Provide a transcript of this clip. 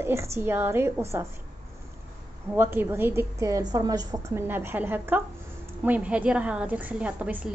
اختياري وصافي. هو كيبغي ديك الفرماج فوق منها بحال هكا. المهم هذه راها غادي نخليها الطبيص.